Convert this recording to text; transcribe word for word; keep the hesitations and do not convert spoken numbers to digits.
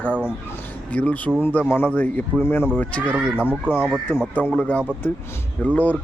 ஆகும். இருள் சூழ்ந்த மனதை எப்பவுமே நம்ம வச்சுக்கிறது நமக்கும் ஆபத்து, மற்றவங்களுக்கும் ஆபத்து, எல்லோருக்கும்.